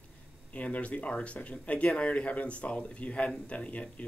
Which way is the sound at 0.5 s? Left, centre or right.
Left.